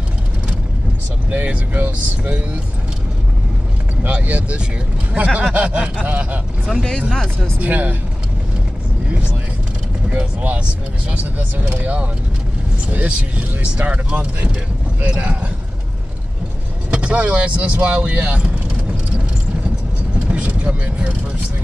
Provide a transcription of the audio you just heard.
Some days it goes smooth. Not yet this year. Some days not so smooth. Yeah. Usually it goes a lot smoother, especially this early on. The issues usually start a month into it. But so anyway, so that's why we usually come in here first thing.